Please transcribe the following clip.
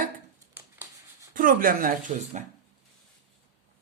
Problemler çözme.